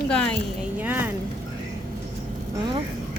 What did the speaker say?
Ayan. Oh.